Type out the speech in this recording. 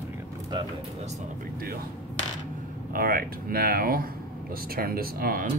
I can put that later, that's not a big deal. All right, now let's turn this on.